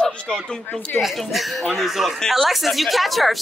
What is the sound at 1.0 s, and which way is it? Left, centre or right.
Speech, centre.